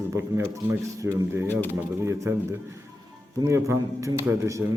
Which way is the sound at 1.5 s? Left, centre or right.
Centre.